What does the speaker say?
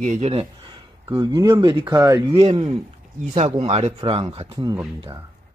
예전에 그 유니온 메디칼 UM240RF랑 같은 겁니다.